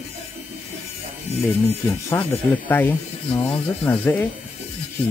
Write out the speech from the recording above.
Để mình kiểm soát được lực tay ấy, nó rất là dễ. Chỉ.